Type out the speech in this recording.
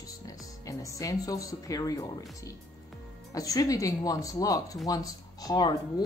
And a sense of superiority. Attributing one's luck to one's hard